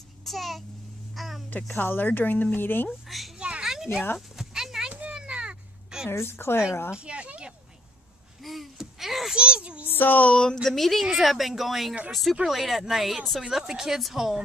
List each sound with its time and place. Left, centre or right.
0.2 s a child's voice: centre
1.8 s speech: left
3.3 s children playing: right
3.6 s a sound: centre
5.1 s a sound: right
6.0 s a woman's voice: left
7.1 s a sound: right
8.7 s a sound: centre
9.3 s a child's voice: right
9.8 s speech: left
10.3 s speech: left
10.6 s a woman's voice: centre